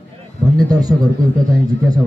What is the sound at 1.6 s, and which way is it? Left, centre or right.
Speech, centre.